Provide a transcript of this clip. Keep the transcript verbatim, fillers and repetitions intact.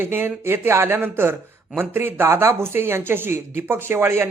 येथे आल्यानंतर मंत्री दादा भुसे यांच्याशी दीपक शेवाळे यांनी.